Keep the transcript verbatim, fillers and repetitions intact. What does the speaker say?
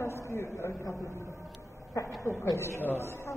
Ask you a couple of practical questions. Sure.